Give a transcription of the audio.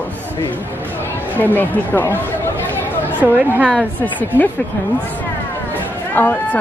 De Mexico. So it has a significance all its own.